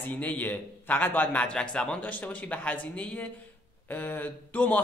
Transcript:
هزینه فقط باید مدرک زبان داشته باشی و هزینه 2 ماه.